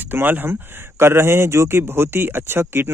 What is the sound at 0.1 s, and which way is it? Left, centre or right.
Speech, right.